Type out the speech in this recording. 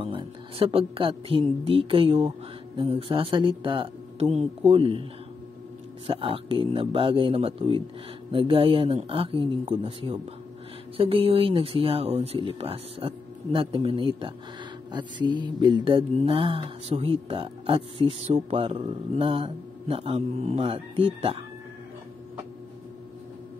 Sapagkat hindi kayo nagsasalita tungkol sa akin na bagay na matuwid, na gaya ng aking lingkod na si Job. Sa gayoy nagsiyaon si Eliphaz at na Temanita, at si Bildad na Suhita, at si Zophar na Naamatita.